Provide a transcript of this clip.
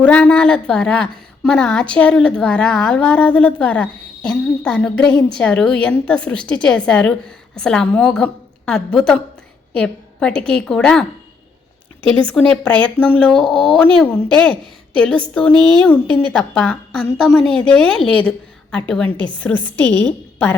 పురాణాల ద్వారా, మన ఆచార్యుల ద్వారా, ఆళ్వారాదుల ద్వారా ఎంత అనుగ్రహించారు, ఎంత సృష్టి చేశారు. అసలు అమోఘం, అద్భుతం. ఎప్పటికీ కూడా తెలుసుకునే ప్రయత్నంలోనే ఉంటే తెలుస్తూనే ఉంటుంది తప్ప అంతమనేదే లేదు. అటువంటి సృష్టి.